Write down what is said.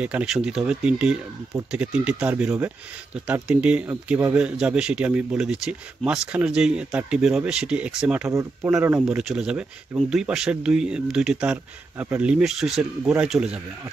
Connection দিতে হবে। তিনটি পোর্ট থেকে তিনটি তার বেরোবে। তো তার তিনটি কীভাবে যাবে সেটি আমি বলে দিচ্ছি। মাঝখানের যেই তারটি বেরোবে সেটি XM18-র 15 নম্বরে চলে যাবে এবং দুই পাশের দুইটি তার আপনার লিমিট সুইচের গোড়ায় চলে যাবে।